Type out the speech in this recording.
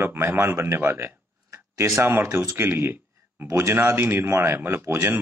मेहमान बनने वाले हैं। तेषाम अर्थ उसके लिए, भोजनादि निर्माण है मतलब भोजन।